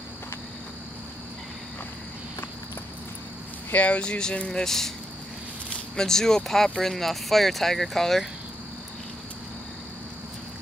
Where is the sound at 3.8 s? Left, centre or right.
Left; by 8.2 s centre.